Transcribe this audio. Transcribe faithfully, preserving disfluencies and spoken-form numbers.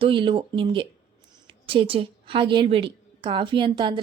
ಇಲ್ಲವೋ ನಿಮಗೆ. ಛೇ ಛೇ, ಹಾಗೆ ಹೇಳ್ಬೇಡಿ. ಕಾಫಿ ಅಂತ ಅಂದರೆ.